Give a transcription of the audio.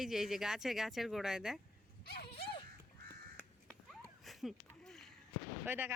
এই যে গাছের গোড়ায় দেখ, ওই দেখ।